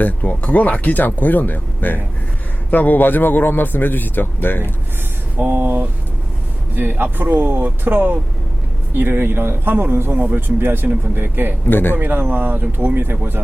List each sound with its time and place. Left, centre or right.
0.0 s a man's voice: left
5.4 s speech: right
6.7 s speech: right
11.6 s a man's voice: left
11.9 s speech: right